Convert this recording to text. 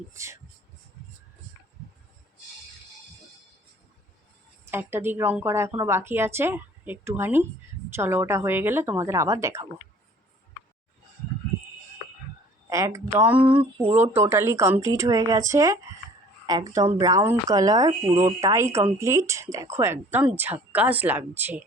একটা দিক রং করা এখনও বাকি আছে একটুখানি, চলো ওটা হয়ে গেলে তোমাদের আবার দেখাবো। একদম পুরো টোটালি কমপ্লিট হয়ে গেছে, একদম ব্রাউন কালার পুরোটাই কমপ্লিট। দেখো একদম ঝাক্কাস লাগছে।